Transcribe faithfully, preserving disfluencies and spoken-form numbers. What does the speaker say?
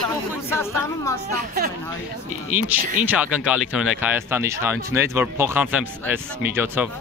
Ռուսաստանում մասնակցում են հայությունը։ Ինչ ինչ ակնկալիքներ ունեք Հայաստանի իշխանություններից, որ փոխանցեմ այս միջոցով։